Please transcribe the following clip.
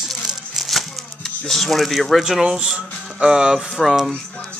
This is one of the originals from